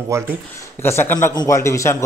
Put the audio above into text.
Quality. ఇక second రకం quality విషయానికి.